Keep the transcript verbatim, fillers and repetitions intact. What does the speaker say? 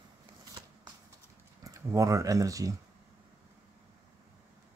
Water Energy.